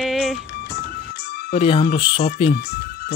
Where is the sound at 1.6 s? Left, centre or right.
Left.